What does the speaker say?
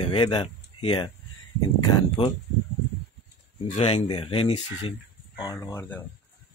The weather here in Kanpur, enjoying the rainy season all over the.